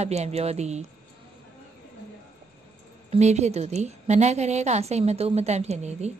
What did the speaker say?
ပြန်ပြောသည်။အမေဖြစ်သူသည် မနက်ကတည်းက စိတ်မသိုးမသန့်ဖြစ်နေသည်။